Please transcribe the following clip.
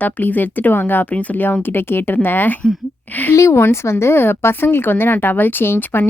தான் ப்ளீஸ் எடுத்துகிட்டு வாங்க அப்படின்னு சொல்லி அவங்கக்கிட்ட கேட்டிருந்தேன். வீக்லி ஒன்ஸ் வந்து பசங்களுக்கு வந்து நான் டவல் சேஞ்ச் பண்ணி.